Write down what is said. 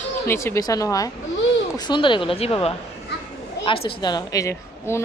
নিচে বিছানো হয়, খুব সুন্দর এগুলো। জি বাবা, আসতেছি, দাঁড়াও। এই যে।